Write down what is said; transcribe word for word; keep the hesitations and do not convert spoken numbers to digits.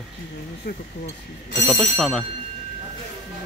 Ну, как классно. Это точно она?